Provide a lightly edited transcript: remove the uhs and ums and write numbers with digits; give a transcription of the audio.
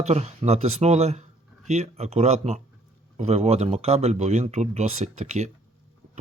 Натиснули і акуратно виводимо кабель, бо він тут досить таки.